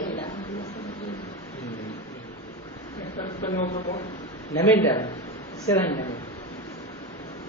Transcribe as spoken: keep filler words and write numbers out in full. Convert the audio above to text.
නැමෙන්න ඉස්සරහින් නැමෙන්න.